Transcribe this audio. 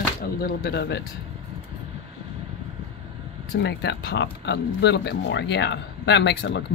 A little bit of it to make that pop a little bit more. Yeah, that makes it look